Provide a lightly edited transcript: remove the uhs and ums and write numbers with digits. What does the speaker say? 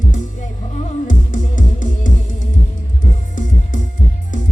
เอื้อยพร้อมเต